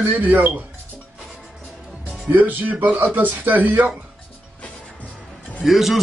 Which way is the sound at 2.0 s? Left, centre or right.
Right.